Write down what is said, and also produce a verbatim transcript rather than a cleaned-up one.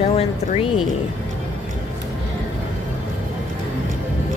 In three.